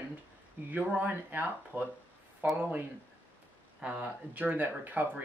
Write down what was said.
Urine output following during that recovery.